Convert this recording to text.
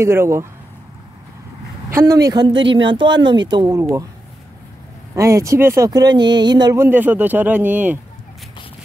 그러고 한 놈이 건드리면 또 한 놈이 또 울고. 아니, 집에서 그러니 이 넓은 데서도 저러니.